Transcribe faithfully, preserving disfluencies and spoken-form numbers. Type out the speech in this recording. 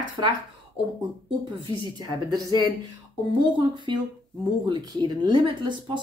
Vraagt om een open visie te hebben. Er zijn onmogelijk veel mogelijkheden. Limitless.